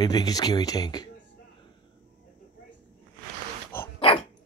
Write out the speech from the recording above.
Big and scary tank.